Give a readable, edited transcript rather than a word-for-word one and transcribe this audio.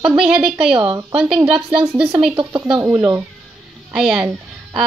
Pag may headache kayo, konting drops lang dun sa may tuktok ng ulo. Ayan.